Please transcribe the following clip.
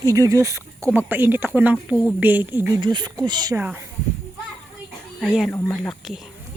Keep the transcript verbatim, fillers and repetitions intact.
Ijujus ko, magpainit ako ng tubig, ijujus ko siya. Ayan, oh, malaki.